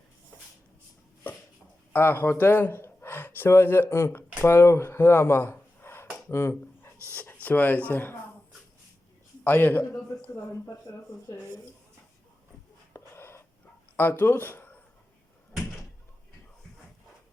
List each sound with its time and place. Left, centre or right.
1.9 s speech: left
6.2 s a sound: left
7.4 s speech: left
9.4 s speech: left
10.8 s speech: left
12.9 s a sound: left
13.9 s speech: left